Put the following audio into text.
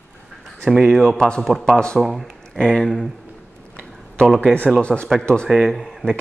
Se me ayudó paso por paso en todo lo que es los aspectos de